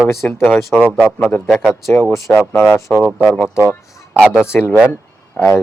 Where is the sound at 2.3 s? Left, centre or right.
Centre.